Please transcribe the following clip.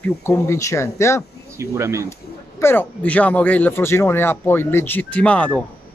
Più convincente, eh? Sicuramente. Però diciamo che il Frosinone ha poi legittimato.